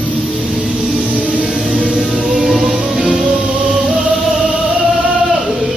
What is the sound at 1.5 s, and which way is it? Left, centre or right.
Music, centre.